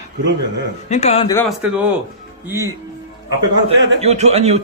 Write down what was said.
그러면은 그러니까 내가 봤을 때도 이 앞에 거 하나 빼야 돼? 아니 요.